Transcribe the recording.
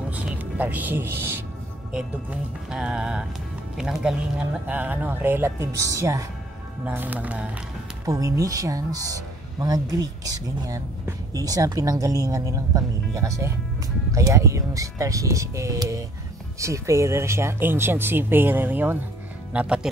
Si Tarshish, eh dugong pinanggalingan, relatives siya ng mga Phoenicians, mga Greeks, ganyan. Isa pinanggalingan nilang pamilya kasi. Kaya yung si Tarshish, eh, seafarer siya, ancient seafarer yon. Napatira.